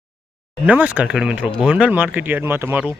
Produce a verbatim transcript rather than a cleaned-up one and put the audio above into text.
નમસ્કાર ખેડૂત મિત્રો, ગોંડલ માર્કેટ યાર્ડમાં તમારું.